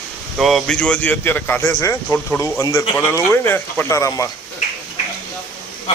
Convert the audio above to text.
તો બીજું હજી અત્યારે કાઢે છે, થોડું થોડું અંદર પડેલું હોય ને પટારામાં.